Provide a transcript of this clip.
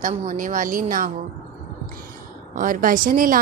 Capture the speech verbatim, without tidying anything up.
ख़त्म होने वाली ना हो। और बादशाह ने।